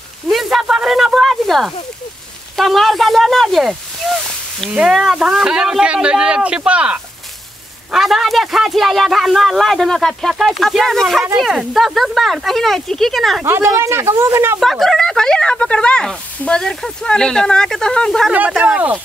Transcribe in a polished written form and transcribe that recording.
नीक से पकड़े ना बोझ ग समार का लेना जे। ए धान खाय के नहीं जे छिपा आधा जे खा छी आधा ना लाद में का फेकै छी। अपना जे खाइ छियै 10-10 बार तहिना छी की केना की हां देबै ना उग ना पकड़ू ना कहलियै ना पकड़बै बजर खसुआ नहीं त अहाँ के तो हम घर में बताबै।